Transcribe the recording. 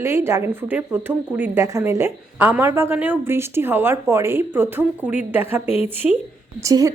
Dragon ফ্রুটের প্রথম কুড়ির দেখা মেলে। আমার বাগানেও বৃষ্টি হওয়ার পরেই প্রথম কুড়ির দেখা পেয়েছি। যেহেতু।